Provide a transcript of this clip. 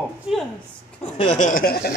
Yes. Come on.